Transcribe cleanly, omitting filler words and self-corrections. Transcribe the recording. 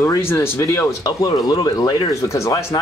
The reason this video is uploaded a little bit later is because last night